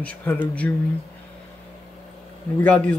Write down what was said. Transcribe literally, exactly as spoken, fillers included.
Geppetto Junior We got these.